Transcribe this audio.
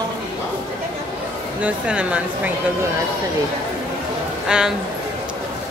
No cinnamon sprinkle donuts today.